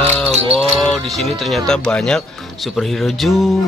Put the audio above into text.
Wow, di sini ternyata banyak superhero juga.